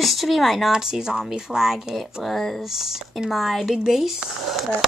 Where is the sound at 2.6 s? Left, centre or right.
Centre.